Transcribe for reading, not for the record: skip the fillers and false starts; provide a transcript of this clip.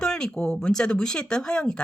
돌리고 문자도 무시했던 화영이가.